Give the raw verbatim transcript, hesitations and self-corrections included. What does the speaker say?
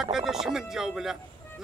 कह दो समझ जाओ बोला।